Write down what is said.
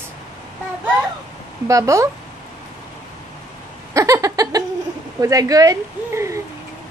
Bubble. Bubble? Was that good?